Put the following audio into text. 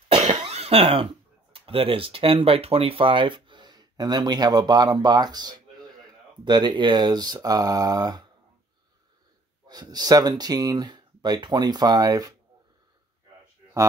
that is 10 by 25. And then we have a bottom box that is 17 by 25.